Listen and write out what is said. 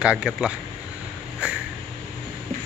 Kaget lah.